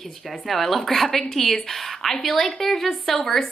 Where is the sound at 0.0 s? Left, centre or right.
Centre.